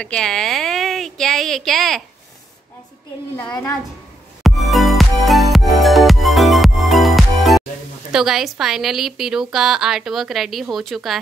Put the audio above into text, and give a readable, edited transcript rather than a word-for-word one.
क्या है, क्या है ये, क्या है? ऐसी तेल नहीं लगाया ना आज। तो गाइस फाइनली पीरू का art work ready हो चुका।